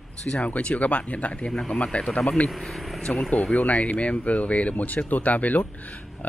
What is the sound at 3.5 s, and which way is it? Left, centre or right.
Speech, left.